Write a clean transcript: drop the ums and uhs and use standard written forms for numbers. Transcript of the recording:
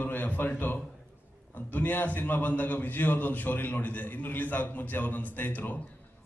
Effort. ದುನಿಯಾ cinema ಬಂದಾಗ ವಿಜಯ್ ಅವ್ರದ್ದು ಒಂದು ಶೋರೀಲ್ ನೋಡಿದೆ. ಇನ್ನು ರಿಲೀಸ್ ಆಗಕ್ಕೆ ಮುಂಚೆ ಅವ್ರು ನನ್ನ ಸ್ನೇಹಿತರು.